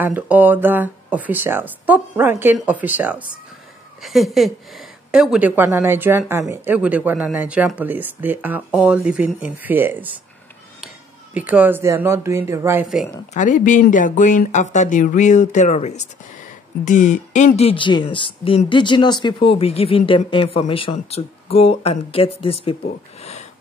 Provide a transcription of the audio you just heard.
And other officials, top ranking officials. Egwu dịkwa na Nigerian Army, egwu dịkwa na Nigerian police. They are all living in fears because they are not doing the right thing. Had it been they are going after the real terrorists, the indigenous people will be giving them information to go and get these people.